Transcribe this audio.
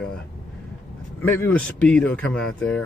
Maybe with speed it'll come out there.